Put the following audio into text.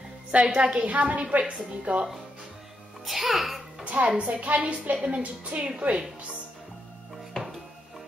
So Dougie, how many bricks have you got? 10. 10. So can you split them into two groups?